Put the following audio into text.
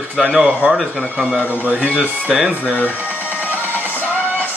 Because I know a heart is gonna come at him, but he just stands there.